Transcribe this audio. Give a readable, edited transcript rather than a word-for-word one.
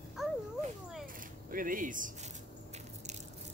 Look at these.